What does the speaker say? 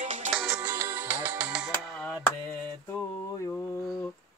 Happy birthday to you.